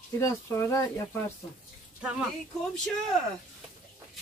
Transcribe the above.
Biraz sonra yaparsın. Tamam. Ey komşu.